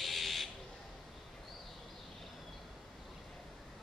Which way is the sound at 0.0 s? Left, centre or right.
Centre.